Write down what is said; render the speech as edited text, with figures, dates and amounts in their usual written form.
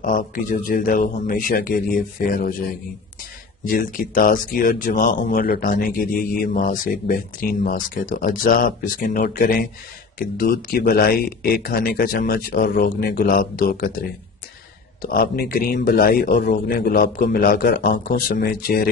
आपकी जो जिल्द है वो हमेशा के लिए फेयर हो जाएगी। जिल्द की ताज़गी और जवां उम्र लौटाने के लिए ये मास्क एक बेहतरीन मास्क है। तो अज्जा आप इसके नोट करें कि दूध की बलाई 1 खाने का चम्मच और रोगन गुलाब 2 कतरे। तो आपने क्रीम बलाई और रोगन गुलाब को मिलाकर आंखों समेत चेहरे।